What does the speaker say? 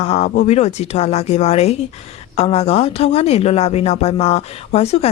ဟာပိုပြီးတော့ကြီးထွားလာခဲ့ပါတယ်။အောင်လာကထောင်ကနေလွတ်လာပြီးနောက်ပိုင်းမှာဝိုင်းစုက